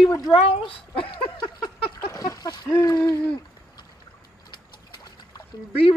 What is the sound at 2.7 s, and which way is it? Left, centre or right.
Speech, left.